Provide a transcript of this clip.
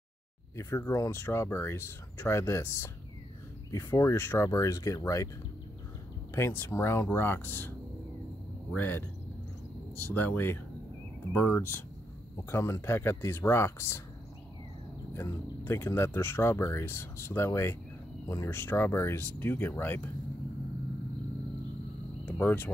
If you're growing strawberries, try this. Before your strawberries get ripe, paint some round rocks red, so that way the birds will come and peck at these rocks and thinking that they're strawberries. So that way when your strawberries do get ripe, the birds won't.